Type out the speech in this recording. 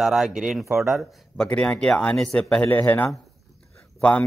चारा green powder बकरियां के आने से पहले है ना फार्म।